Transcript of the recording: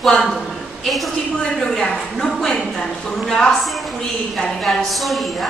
Cuando estos tipos de programas no cuentan con una base jurídica legal sólida,